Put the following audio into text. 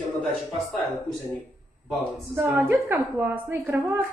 На даче поставил, пусть они балуются. Да, деткам классно, и кроватка.